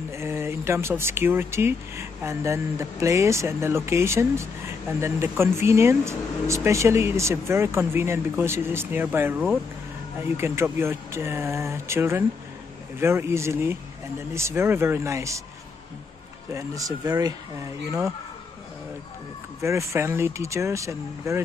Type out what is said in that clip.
In terms of security, and then the place and the locations, and then the convenience. Especially it is a very convenient because it is nearby road. You can drop your children very easily, and then it's very, very nice. And it's a very, you know, very friendly teachers and very